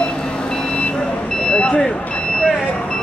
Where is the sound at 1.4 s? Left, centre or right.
Left.